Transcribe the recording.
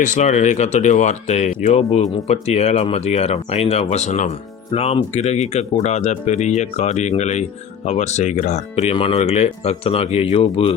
கர்த்தருடைய வார்த்தை யோபு 37ஆம் அதிகாரம் 5ஆம் வசனம். நாம் கிரகிக்க கூடாத பெரிய காரியங்களை அவர் செய்கிறார். பிரியமானவர்களே, பக்தனாகிய யோபு